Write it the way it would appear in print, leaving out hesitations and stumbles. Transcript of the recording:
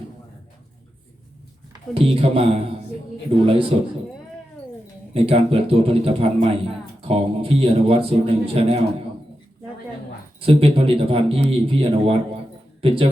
ที่เข้ามาดูไลฟ์สด ในการเปิดตัวผลิตภัณฑ์ใหม่ของพี่อนุวัฒน์01 Channel ซึ่งเป็นผลิตภัณฑ์ที่พี่อนุวัฒน์เป็นเจ้า